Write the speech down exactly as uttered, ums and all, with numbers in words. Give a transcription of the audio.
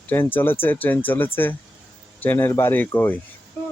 Train চলেছে, train চলেছে, ট্রেনের বাড়ি কই?